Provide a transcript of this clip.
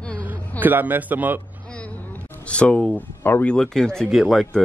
Because I messed them up. So are we looking to get like the